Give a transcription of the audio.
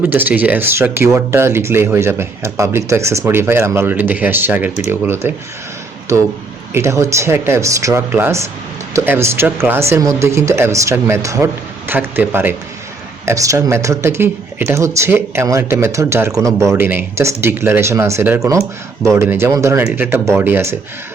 Just এই যে abstract কিওয়ার্ডটা লিখলেই হয়ে যাবে। আর পাবলিক তো অ্যাক্সেস মডিফায়ার আমরা অলরেডি দেখে আসছি আগের ভিডিওগুলোতে। তো এটা হচ্ছে একটা অ্যাবস্ট্রাক্ট ক্লাস। তো অ্যাবস্ট্রাক্ট ক্লাসের মধ্যে কিন্তু অ্যাবস্ট্রাক্ট মেথড থাকতে পারে। অ্যাবস্ট্রাক্ট মেথডটা কি? এটা হচ্ছে এমন একটা মেথড যার কোনো বডি নেই, জাস্ট ডিক্লারেশন আছে, এটার কোনো বডি নেই। যেমন ধরুন এটা একটা বডি আছে।